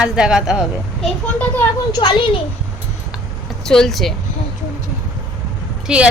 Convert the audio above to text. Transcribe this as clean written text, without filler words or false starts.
দেখাতে হবে। এই ফোনটা তো এখন চলেনি। চলছে। হ্যাঁ, চলছে। ঠিক আছে।